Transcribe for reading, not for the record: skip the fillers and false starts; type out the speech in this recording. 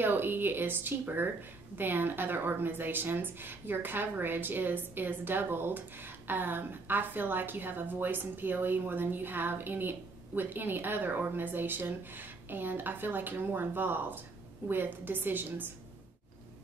POE is cheaper than other organizations. Your coverage is doubled. I feel like you have a voice in POE more than you have with any other organization, and I feel like you're more involved with decisions.